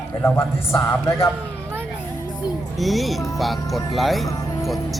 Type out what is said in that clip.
เป็นรางวัลที่ 3 นะครับ นี้ฝากกดไลค์ กด